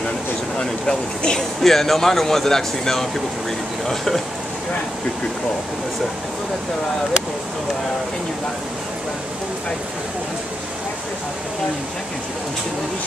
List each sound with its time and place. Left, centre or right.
0.6 s speech: left
1.6 s speech: centre